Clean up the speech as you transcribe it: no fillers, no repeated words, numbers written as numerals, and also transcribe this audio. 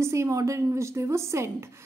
Same order in which they were sent.